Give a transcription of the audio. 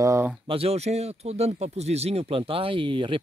Mas eu estou dando para os vizinhos plantar e.